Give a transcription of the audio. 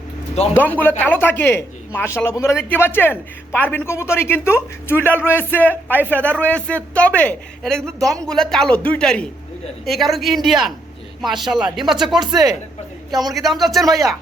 দমগুলো কালো থাকে। মাশাআল্লাহ বন্ধুরা দেখতে পাচ্ছেন, পারবিন কবুতরই কিন্তু চুইডাল রয়েছে, পায়ে ফেদার রয়েছে, তবে এটা কিন্তু দমগুলো কালো দুইটারই, এই কারণে কি ইন্ডিয়ান। মাশাআল্লাহ, ডিম বাচ্চা করছে। কেমন কি দাম চাচ্ছেন ভাইয়া?